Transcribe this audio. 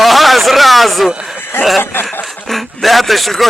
Ага, зразу. Де ти що?